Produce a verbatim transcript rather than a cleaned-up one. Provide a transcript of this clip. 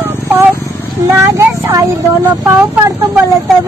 पाँव नागेश आई दोनों पाँव पर तो बोले तो।